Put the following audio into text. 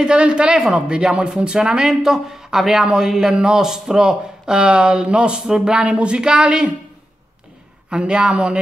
Nel telefono, vediamo il funzionamento, apriamo il nostro brani musicali, andiamo.